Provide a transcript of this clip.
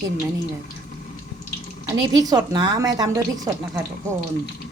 กินไหมนี่เลย อันนี้พริกสดนะ แม่ทำด้วยพริกสดนะคะทุกคน